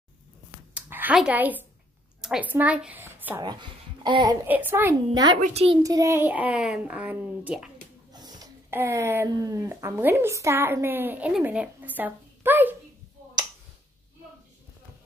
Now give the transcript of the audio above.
Hi guys, it's my Sarah. It's my night routine today, and yeah. I'm going to be starting it in a minute, so bye.